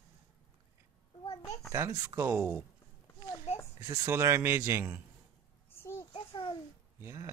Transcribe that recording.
What this? Telescope. What this? This is solar imaging. See the sun. Yeah.